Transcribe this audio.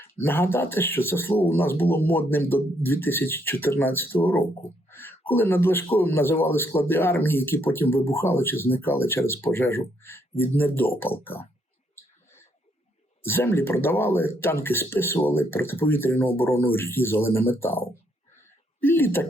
Нагадати, що це слово у нас було модним до 2014 року, коли надлишковим називали склади армії, які потім вибухали чи зникали через пожежу від недопалка. Землі продавали, танки списували, протиповітряну оборону різали на метал. Літаки.